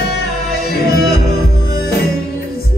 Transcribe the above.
You always.